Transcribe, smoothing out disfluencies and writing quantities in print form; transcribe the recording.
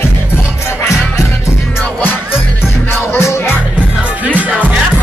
Walking around, you know what, looking at you know who, you know.